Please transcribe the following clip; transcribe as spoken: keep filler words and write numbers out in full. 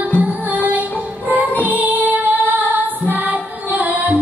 พระเนีย สัตว์